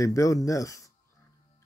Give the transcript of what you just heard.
Bill Neff.